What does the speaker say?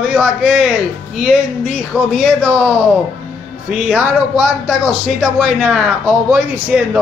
Dijo aquel, ¿quién dijo miedo? Fijaros cuánta cosita buena os voy diciendo.